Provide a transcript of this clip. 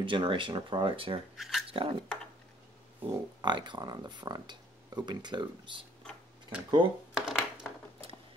Generation of products here. It's got a little icon on the front. Open, close. It's kind of cool.